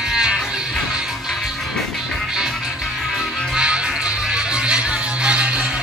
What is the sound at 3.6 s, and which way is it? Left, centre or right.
Music, right.